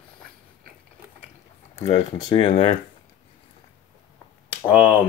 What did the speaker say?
You guys can see in there.